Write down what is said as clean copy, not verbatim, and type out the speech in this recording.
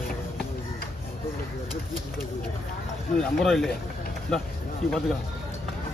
50 ரூபா இல்லையா? இந்தா, நீ பார்த்துக்கலாம்.